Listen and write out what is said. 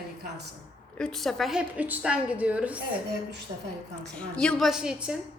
Yıkansın. 3 sefer. Hep 3'ten gidiyoruz. Evet, 3 sefer yıkansın. Aynen. Yılbaşı için.